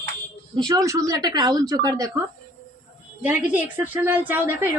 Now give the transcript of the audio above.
ভীষণ সুন্দর একটা ক্রাউন চোকার দেখো। যারা কিছু এক্সেপশনাল চাও দেখো।